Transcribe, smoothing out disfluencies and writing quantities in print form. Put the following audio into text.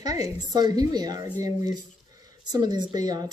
Okay, so here we are again with some of this BRT.